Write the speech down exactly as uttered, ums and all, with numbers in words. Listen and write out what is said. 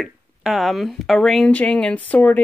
Um, arranging and sorting.